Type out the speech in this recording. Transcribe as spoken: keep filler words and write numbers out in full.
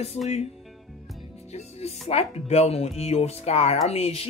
Honestly, just, just slap the belt on Iyo Sky. I mean, she.